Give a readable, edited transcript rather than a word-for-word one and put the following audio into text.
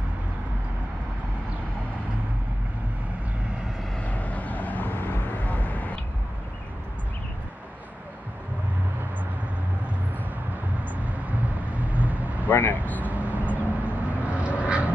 Where next?